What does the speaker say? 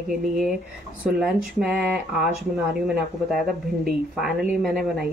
के लिए। So lunch मैं आज बना रही हूँ, मैंने आपको बताया था भिंडी, फाइनली मैंने बनाई।